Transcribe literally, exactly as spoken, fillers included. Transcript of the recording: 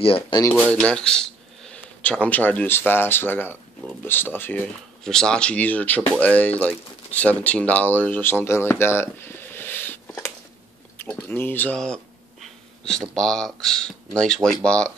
Yeah, anyway, next, I'm trying to do this fast because I got a little bit of stuff here. Versace, these are triple A, like seventeen dollars or something like that. Open these up. This is the box. Nice white box.